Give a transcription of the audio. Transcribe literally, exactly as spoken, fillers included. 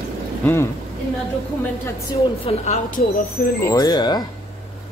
Hm. In der Dokumentation von Arte oder Phoenix. Oh yeah.